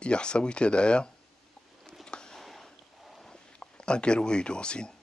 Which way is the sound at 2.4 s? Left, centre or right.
Centre.